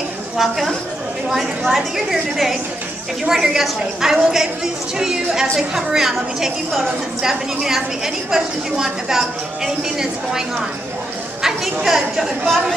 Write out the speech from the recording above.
Welcome. We're glad that you're here today. If you weren't here yesterday, I will get these to you as they come around. I'll be taking photos and stuff, and you can ask me any questions you want about anything that's going on. I think Bobby.